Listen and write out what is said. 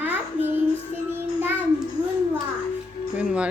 Bak benim istediğimden gün var. Gün var.